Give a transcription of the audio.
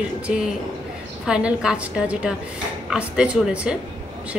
যে ফাইনাল কাজটা যেটা আসতে চলেছে।